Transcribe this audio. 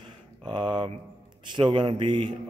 Still going to be